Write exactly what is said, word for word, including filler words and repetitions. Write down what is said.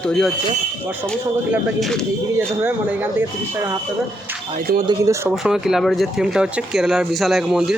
তৈরি হচ্ছে। বা সবুজ সংঘ ক্লাবটা কিন্তু এই দিকে যেতে হবে, মানে এখান থেকে তিরিশ টাকা হাঁটতে হবে। আর ইতিমধ্যে কিন্তু সবুজ সংঘ ক্লাবের যে থিমটা হচ্ছে কেরালার বিশাল এক মন্দির।